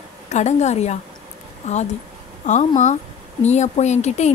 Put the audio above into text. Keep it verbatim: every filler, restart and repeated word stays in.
கடங்காரியா? ஆதி, ஆமாம். நீ அப்போ என்கிட்ட.